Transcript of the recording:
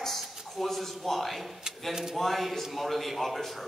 X causes Y, then Y is morally arbitrary.